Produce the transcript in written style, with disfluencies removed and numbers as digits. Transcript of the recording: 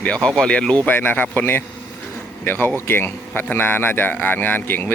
เดี๋ยวเขาก็เรียนรู้ไปนะครับ คนนี้ เดี๋ยวเขาก็เก่งพัฒนาน่าจะอ่านงานเก่ง.